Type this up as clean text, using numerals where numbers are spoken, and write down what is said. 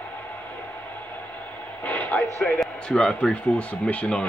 I'd say that. 2 out of 3 full submission on.